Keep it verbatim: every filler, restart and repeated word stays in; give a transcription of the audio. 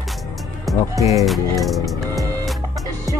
Oke dulu.